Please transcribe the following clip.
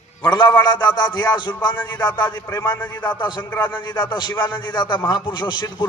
વડલાવાળા દાતા થયા, સુરપાનંદજી દાતાજી, પ્રેમાનંદજી દાતા, શંકરાનંદજી દાતા, શિવાનંદજી દાતા, મહાપુરુષો સિદ્ધપુરુષો.